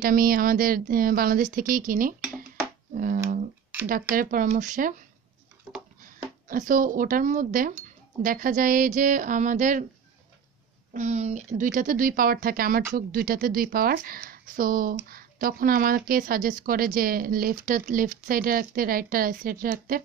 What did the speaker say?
আমি আমাদের বাংলাদেশ থেকেই কিনি ডাক্তারের পরামর্শে। সো ওটার মধ্যে দেখা যায় যে আমাদের দুইটাতে দুই পাওয়ার থাকে, আমার চোখ দুইটাতে দুই পাওয়ার। সো তখন আমাকে সাজেস্ট করে যে লেফটটা লেফট সাইডে রাখতে, রাইটটা রাইট সাইডে রাখতে।